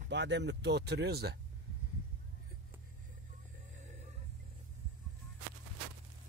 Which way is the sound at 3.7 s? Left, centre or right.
Right.